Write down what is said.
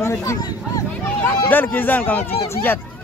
ده الكيزان كمان تكسيات.